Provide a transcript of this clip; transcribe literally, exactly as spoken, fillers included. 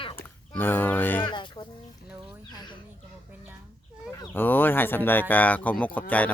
เลย หลายคน โดยให้ก็มีก็บ่เป็นหยัง โอ้ยให้สำใดก็ขอบมกขอบใจ.